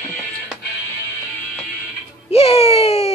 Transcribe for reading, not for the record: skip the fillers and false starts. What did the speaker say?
Yay!